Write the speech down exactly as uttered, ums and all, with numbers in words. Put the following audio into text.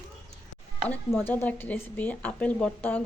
অনেক মজাদার একটি রেসিপি, আপেল ভর্তা।